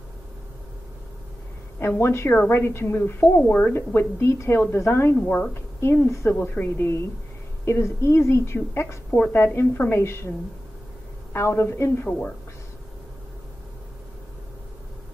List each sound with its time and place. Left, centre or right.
1.8 s a woman's voice: left
3.7 s a woman's voice: left
5.1 s speech: left
5.5 s a woman's voice: left
6.3 s a woman's voice: left
9.1 s a woman's voice: left
11.3 s a woman's voice: left
12.1 s speech: centre